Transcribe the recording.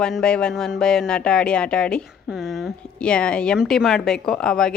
One by one, one by one ಆಟ ಆಡಿ ಆಟ ಆಡಿ ಎಂಪ್ಟಿ ಮಾಡಬೇಕು ಆವಾಗ.